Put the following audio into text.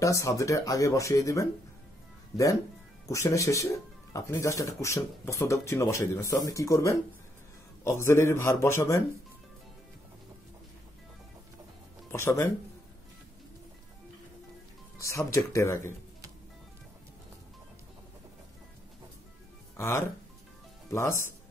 সাবজেক্টের আগে বসিয়ে দিবেন, দেন কোশ্চেনের শেষে আপনি জাস্ট একটা কোশ্চেন প্রশ্ন চিহ্ন বসাই দিবেন। তো আপনি কি করবেন? অক্সিলারি ভার্ব বসাবেন সাবজেক্টের আগে, আর প্লাস।